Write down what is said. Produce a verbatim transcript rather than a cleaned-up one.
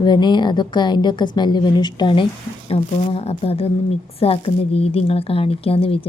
ഇവന് അതൊക്കെ അതിന്റെയൊക്കെ സ്മെല്ല് ഇവനും ഇഷ്ടമാണ്. അപ്പോൾ അപ്പോൾ അതൊന്ന് മിക്സ് ആക്കുന്ന രീതി നിങ്ങളെ കാണിക്കാമെന്ന് വിചാരിച്ചു.